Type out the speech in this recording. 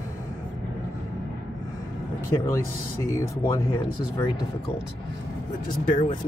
I can't really see with one hand. This is very difficult, but just bear with